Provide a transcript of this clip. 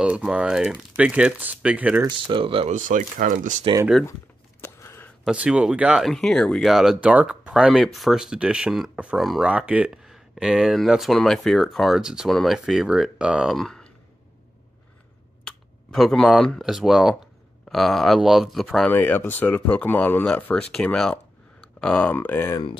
Of my big hits, big hitters, so that was like kind of the standard. Let's see what we got in here. We got a Dark Primape First Edition from Rocket, and that's one of my favorite cards. It's one of my favorite Pokemon as well. I loved the Primate episode of Pokemon when that first came out, and